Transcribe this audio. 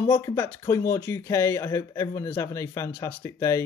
Welcome back to Coinworld UK. I hope everyone is having a fantastic day.